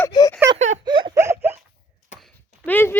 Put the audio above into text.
Biz.